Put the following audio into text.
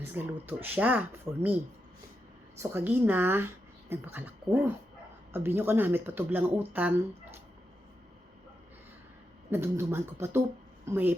Galuto siya for me. So, kagina, nagbakal ako. Abi nyo kanamit pa to bala nga utan. Nadumduman ko pa to, may